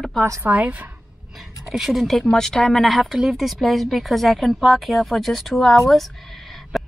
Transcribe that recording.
Past 5. It shouldn't take much time, and I have to leave this place because I can park here for just 2 hours.